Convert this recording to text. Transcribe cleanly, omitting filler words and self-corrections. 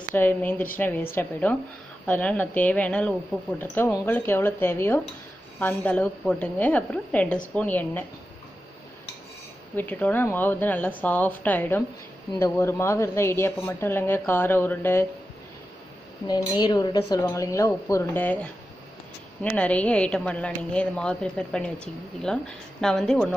மீந்துருச்சுன்னா வேஸ்ட்டாக போய்டும். அதனால் நான் தேவையான அளவு உப்பு போட்டிருக்கேன். உங்களுக்கு எவ்வளோ தேவையோ அந்த அளவுக்கு போட்டுங்க. அப்புறம் 2 ஸ்பூன் எண்ணெய் விட்டுட்டோன்னா மாவு வந்து நல்லா சாஃப்டாகிடும். இந்த ஒரு மாவு இருந்தால் இடியாப்பம் மட்டும் இல்லைங்க, கார உருண்டை, நீர் உருண்டை சொல்லுவாங்க இல்லைங்களா, உப்பு உருண்டை, இன்னும் நிறைய ஐட்டம் பண்ணலாம். நீங்கள் இந்த மாவு ப்ரிப்பேர் பண்ணி வச்சுக்கிக்கலாம். நான் வந்து ஒன்று.